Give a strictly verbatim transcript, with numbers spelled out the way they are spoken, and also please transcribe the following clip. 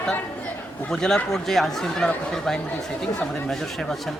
উপজেলা পর্যায়ে আইন শৃঙ্খলা রক্ষাকারী বাহিনীর যে সেটিংস, আমাদের মেজর সাহেব আছেন।